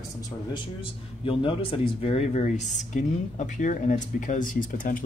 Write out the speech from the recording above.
Some sort of issues. You'll notice that he's very, very skinny up here, and it's because he's potentially